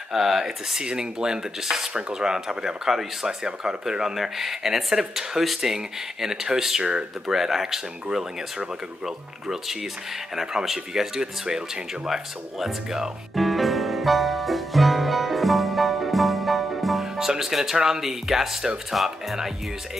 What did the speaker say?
It's a seasoning blend that just sprinkles right on top of the avocado. You slice the avocado, put it on there, and instead of toasting in a toaster the bread, I actually am grilling it sort of like a grilled cheese. And I promise you, if you guys do it this way, it'll change your life. So let's go. So I'm just gonna turn on the gas stove top, and I use a